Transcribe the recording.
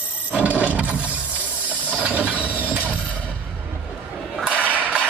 (no speech)